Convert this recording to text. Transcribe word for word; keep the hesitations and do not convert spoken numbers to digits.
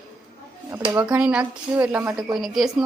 આપણે વઘાણી નાખીશું એટલા માટે કોઈને ગેસ.